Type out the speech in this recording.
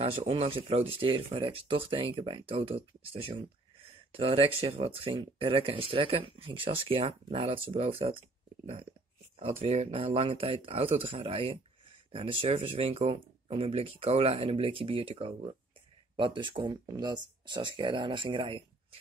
Gaan ze ondanks het protesteren van Rex toch tanken bij een Totalstation. Terwijl Rex zich wat ging rekken en strekken, ging Saskia, nadat ze beloofd had weer na een lange tijd auto te gaan rijden, naar de servicewinkel om een blikje cola en een blikje bier te kopen. Wat dus kon, omdat Saskia daarna ging rijden.